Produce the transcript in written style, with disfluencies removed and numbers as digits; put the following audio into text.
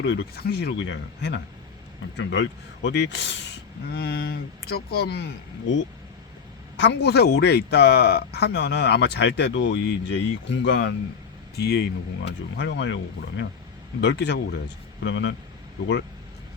이렇게 상시로 그냥 해놔요. 좀 어디 조금 한 곳에 오래 있다 하면은 아마 잘 때도 이 이제 이 공간 뒤에 있는 공간 좀 활용하려고 그러면 넓게 자고 그래야지. 그러면은 요걸.